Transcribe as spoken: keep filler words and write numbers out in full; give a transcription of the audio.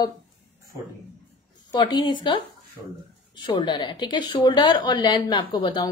Fourteen fourteen इसका shoulder shoulder है, ठीक है। शोल्डर और लेंथ मैं आपको बताऊं।